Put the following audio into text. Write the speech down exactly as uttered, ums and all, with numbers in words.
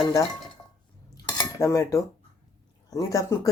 कांदा, टमॅटो आणि आपण.